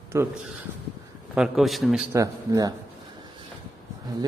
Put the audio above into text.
Тут парковочные места для